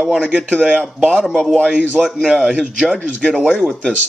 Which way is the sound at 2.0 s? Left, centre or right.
Centre.